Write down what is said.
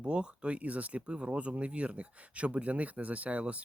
Бог, той і засліпив розум невірних, щоби для них не засяяло.